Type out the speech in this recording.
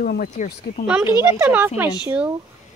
Them with your scoop them. Mom, can you get them off my shoe?